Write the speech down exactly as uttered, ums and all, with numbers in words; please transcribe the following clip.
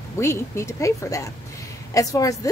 We need to pay for that. As far as this